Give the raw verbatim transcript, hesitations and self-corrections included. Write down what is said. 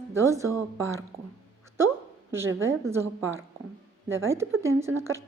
До зоопарку. Хто живе в зоопарку? Давайте подивимося на картину.